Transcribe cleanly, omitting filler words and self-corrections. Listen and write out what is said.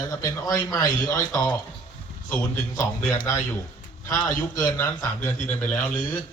จะเป็นอ้อยใหม่หรืออ้อยตอ0 ถึง 2 เดือนได้อยู่ ถ้าอายุเกินนั้น 3 เดือน4 เดือนไปแล้ว หรือ